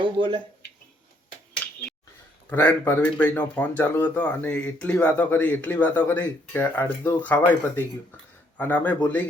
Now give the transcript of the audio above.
એવું બોલે. Friend, પરવીનભાઈનો phone ચાલુ હતો અને એટલી વાતો કરી, એટલી વાતો કરી કે અડધું ખાવાય પતી ગયું અને અમે ભૂલી.